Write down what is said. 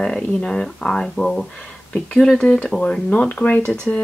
You know, I will be good at it or not great at it.